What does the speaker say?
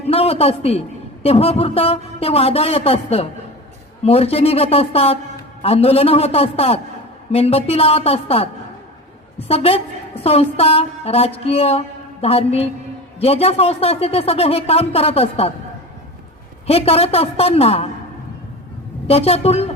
घटना होत असती तेव्हापुरतं ते वादळ येत असतं, मोर्चे निघत असतात, आंदोलनं होत असतात, मेणबत्ती लावत असतात. सगळेच संस्था, राजकीय, धार्मिक, ज्या ज्या संस्था असते ते सगळे हे काम करत असतात. हे करत असताना त्याच्यातून.